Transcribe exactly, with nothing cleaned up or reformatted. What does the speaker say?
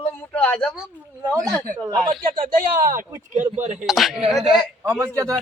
મોટો આજે નવો નાસ્તો લાય. અમર કહેતા દયા કુછ ગડબડ હે. અમર કહેતા.